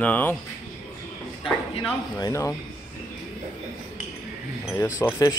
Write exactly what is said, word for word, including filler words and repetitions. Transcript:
Não. Tá aqui não. Aí não. Aí é só fechar.